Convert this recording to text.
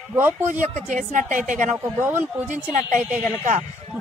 గోపూజ యొక్క చేసినట్టయితే గనక, ఒక గోవును పూజించినట్టయితే గనక.